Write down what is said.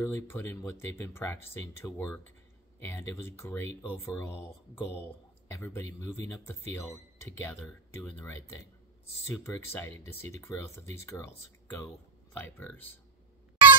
Really put in what they've been practicing to work, and it was a great overall goal. Everybody moving up the field together, doing the right thing. Super exciting to see the growth of these girls. Go Vipers.